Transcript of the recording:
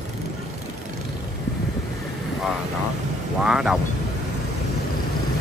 Đó, quá đông.